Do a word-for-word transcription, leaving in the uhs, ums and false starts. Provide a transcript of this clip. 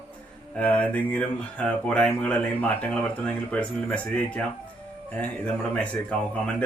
ആ, എന്തെങ്കിലും ആ, പോരായ്മകൾ അല്ലെങ്കിൽ മാറ്റങ്ങൾ വരുത്തുന്നെങ്കിൽ പേഴ്സണലി മെസ്സേജ് അയക്കാം. ഏഹ് ഇത് നമ്മുടെ മെസ്സേജ് കമന്റ്.